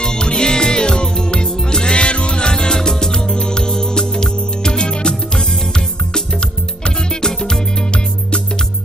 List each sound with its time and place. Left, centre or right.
0.0 s music: left
7.2 s music: left